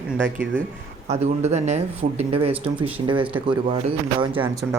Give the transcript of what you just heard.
ഉണ്ടാക്കിയത്. അതുകൊണ്ട് തന്നെ ഫുഡിന്റെ വേസ്റ്റും ഫിഷിന്റെ വേസ്റ്റൊക്കെ ഒരുപാട് ഉണ്ടാവാൻ ചാൻസ് ഉണ്ടാവും.